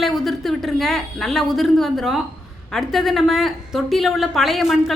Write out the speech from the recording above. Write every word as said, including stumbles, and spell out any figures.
உதிர்த்து விட்டுருங்க, நல்லா உதிர்ந்து வந்துடும். அடுத்தது நம்ம தொட்டியில் உள்ள பழைய மண்கலவை.